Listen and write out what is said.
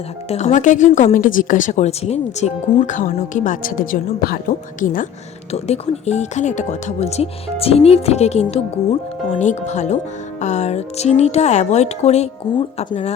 থাকতে হয়। আমাকে একজন কমেন্টে জিজ্ঞাসা করেছিলেন যে গুড় খাওয়ানো কি বাচ্চাদের জন্য ভালো কি না। তো দেখুন, এইখানে একটা কথা বলছি, চিনির থেকে কিন্তু গুড় অনেক ভালো। আর চিনিটা অ্যাভয়েড করে গুড় আপনারা।